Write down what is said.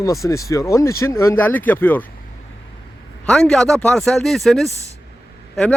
Olmasını istiyor. Onun için önderlik yapıyor. Hangi ada parseldeyseniz emlak